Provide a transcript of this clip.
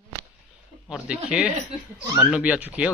और देखिए मन्नू भी आ चुकी है।